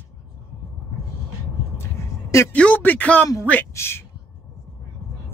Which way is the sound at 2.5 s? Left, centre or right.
Centre.